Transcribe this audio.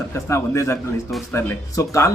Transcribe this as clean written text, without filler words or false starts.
Circus ನ ಒಂದೇ ಜಾಗದಲ್ಲಿ ತೋರಿಸ್ತಾ ಇರಲಿ. ಸೊ ಕಾಲ್.